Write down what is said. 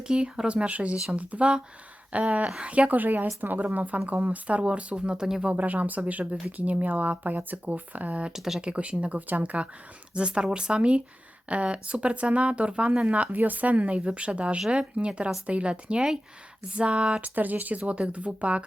Rozmiar 62. Jako że ja jestem ogromną fanką Star Warsów, no to nie wyobrażałam sobie, żeby Wiki nie miała pajacyków czy też jakiegoś innego wdzianka ze Star Warsami. Super cena, dorwane na wiosennej wyprzedaży, nie teraz tej letniej, za 40 zł dwupak.